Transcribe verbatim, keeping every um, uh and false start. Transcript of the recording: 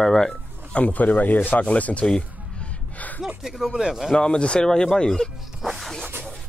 Right, right. I'm gonna put it right here so I can listen to you. No, take it over there, man. No, I'm gonna just sit it right here by you.